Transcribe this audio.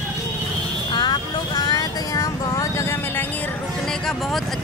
आप लोग आए तो यहाँ बहुत जगह मिलेंगी, रुकने का बहुत।